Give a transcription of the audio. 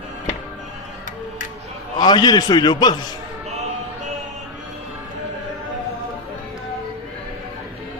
Aa, yine söylüyor. Bak.